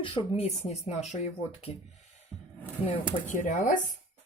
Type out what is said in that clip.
Щоб міцність нашої водки не потерялась.